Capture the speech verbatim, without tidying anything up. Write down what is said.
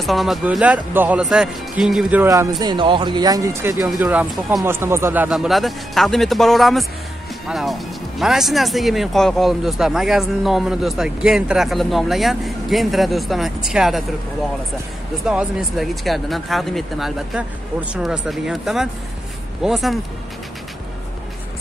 Salomat bo'linglar. Xudo xolasa keyingi videolarimizda endi oxirgi yangi chiqadigan videolarimiz Qo'qon mashina bozorlaridan bo'ladi. Taqdim etib boraveramiz. Mana mana shu narsaga men qoyil qoldim do'stlar. Magazinning nomini do'stlar Gentra qilib nomlagan. Gentra do'stlar mana ichkarida turibdi xudo xolasa. Do'stlar, hozir men sizlarga ichkaridan ham taqdim etdim albatta. O'rishni o'rasida degan o'taman. Bo'lmasam.